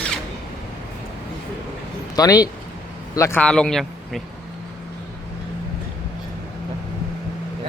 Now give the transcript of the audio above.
ตอนนี้ราคาลงยังนี่